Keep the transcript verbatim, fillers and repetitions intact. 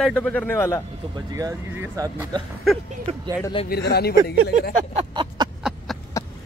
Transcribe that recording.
लाइटों पे करने वाला। तो बच गया, किसी के साथ नहीं था। जेड ब्लैक फिर करानी पड़ेगी लग रहा है।